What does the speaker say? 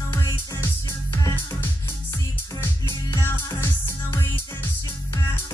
The way that you frown, secretly lost in the way that you frown.